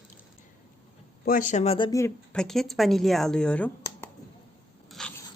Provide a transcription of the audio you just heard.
Bu aşamada bir paket vanilya alıyorum.